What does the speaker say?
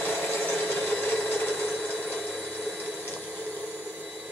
(no speech)